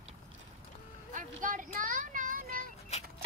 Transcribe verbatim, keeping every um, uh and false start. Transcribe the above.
I forgot it. No, no, no.